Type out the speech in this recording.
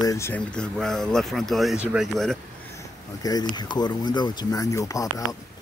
The same with the left front door is a regulator. Okay, there's your quarter window. It's a manual pop out.